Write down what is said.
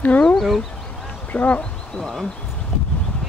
Jo. Jo, Bra. det var de.